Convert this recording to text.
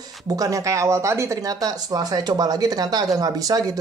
Bukan yang kayak awal tadi, ternyata setelah saya coba lagi ternyata agak nggak bisa gitu.